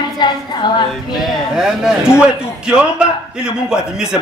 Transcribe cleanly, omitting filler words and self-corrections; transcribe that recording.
Answers our prayers. Tuwe tukiomba ili Mungu atimize.